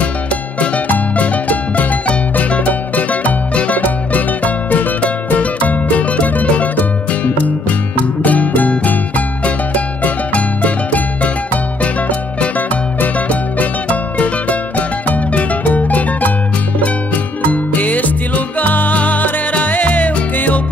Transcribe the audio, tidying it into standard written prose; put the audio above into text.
Este lugar era eu quem.